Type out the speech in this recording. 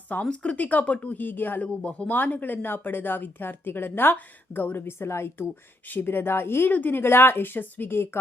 ಸಾಂಸ್ಕೃತಿಕ ಪಟು ಹೀಗೆ ಹಲವು ಬಹುಮಾನಗಳನ್ನು ಪಡೆದ ವಿದ್ಯಾರ್ಥಿಗಳನ್ನ ಗೌರವಿಸಲಾಯಿತು. ಶಿಬಿರದ 7 ದಿನಗಳ ಯಶಸ್ವಿಗೆ.